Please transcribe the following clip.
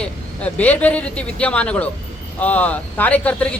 ಬೇರೆ ಬೇರೆ ರೀತಿ ವಿದ್ಯಮಾನಗಳು ಕಾರ್ಯಕರ್ತರಿಗೆ.